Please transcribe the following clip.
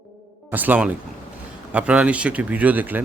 আসসালামু আলাইকুম। আপনারা নিশ্চয়ই একটি ভিডিও দেখলেন।